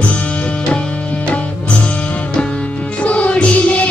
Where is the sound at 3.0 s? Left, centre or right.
Left.